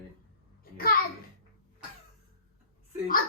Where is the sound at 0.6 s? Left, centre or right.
Left.